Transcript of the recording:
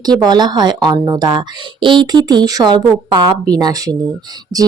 বলা হয় অন্নদা। এই তিথি সর্ব পাপ বিনাশিনী।